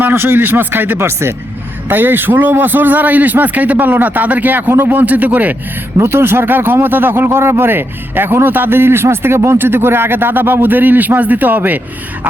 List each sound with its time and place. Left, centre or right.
0.0 s a man's voice: right
6.0 s speech: right